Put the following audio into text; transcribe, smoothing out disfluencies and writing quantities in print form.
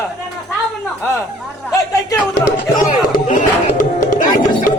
நான் சாப்பிடணும். ஆ. டேய், டேய், கீழே ஊத்துடா, கீழே ஊத்துடா. டேய், கஷ்டப்பட்டு.